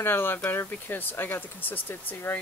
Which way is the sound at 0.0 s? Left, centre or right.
Left.